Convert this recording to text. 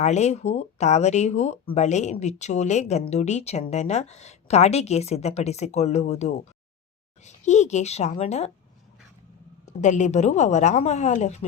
ಬಾಳೆ ಹೂ, ತಾವರೆ ಹೂ, ಬಳೆ, ಬಿಚ್ಚೋಲೆ, ಗಂದುಡಿ, ಚಂದನ, ಕಾಡಿಗೆ ಸಿದ್ಧಪಡಿಸಿಕೊಳ್ಳುವುದು. ಹೀಗೆ ಶ್ರಾವಣದಲ್ಲಿ ಬರುವ ವರಮಹಾಲಕ್ಷ್ಮಿ.